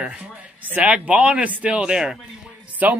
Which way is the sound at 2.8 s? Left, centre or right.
Right.